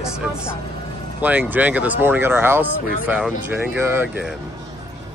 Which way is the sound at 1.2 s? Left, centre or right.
Centre.